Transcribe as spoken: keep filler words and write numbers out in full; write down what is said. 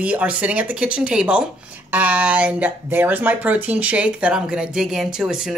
We are sitting at the kitchen table, and there is my protein shake that I'm gonna dig into as soon